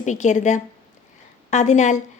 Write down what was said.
പ്പിക്കരുത്. അതിനാൽ.